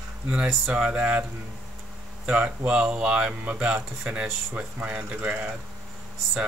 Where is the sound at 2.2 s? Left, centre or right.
Right.